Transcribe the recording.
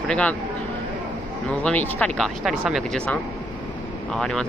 これが、のぞみ、光か。光313？あ、ありません。